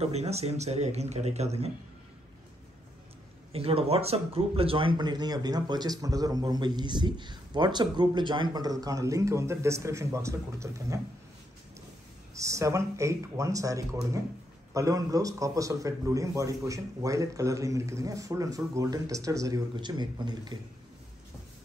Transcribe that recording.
அப்படின்னா same saree again கிடைக்காதுங்க. எங்களோட வாட்ஸ்அப் குரூப்பில் ஜாயின் பண்ணியிருந்தீங்க அப்படின்னா பர்ச்சேஸ் பண்ணுறது ரொம்ப ரொம்ப ஈஸி. வாட்ஸ்அப் குரூப்பில் ஜாயின் பண்ணுறதுக்கான லிங்க் வந்து டிஸ்கிரிப்ஷன் பாக்ஸில் கொடுத்துருக்கேங்க. 781 saree கோடுங்க. பல்லுவன் blouse copper sulphate ப்ளூலையும் பாடி போர்ஷன் வயலட் கலர்லையும் இருக்குதுங்க. Full and full golden tested zari work வச்சு மேக் பண்ணியிருக்கு.